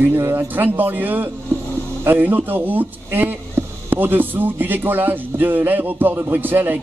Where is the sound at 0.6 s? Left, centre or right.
Right.